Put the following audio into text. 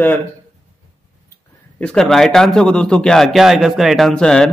इसका right answer को दोस्तों क्या क्या आएगा इसका राइट आंसर?